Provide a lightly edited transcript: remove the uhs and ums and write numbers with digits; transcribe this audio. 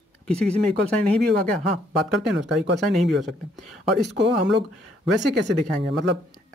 किसी किसी में इक्वल साइन नहीं भी होगा क्या? हाँ बात करते हैं ना, उसका इक्वल साइन नहीं भी हो सकता। और इसको हम लोग वैसे कैसे दिखाएंगे, मतलब।